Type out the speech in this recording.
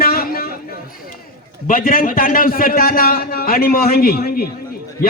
बजरंग तांडव सटाणा आणि मोहंगी.